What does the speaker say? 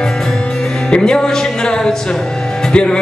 И мне очень нравится первый.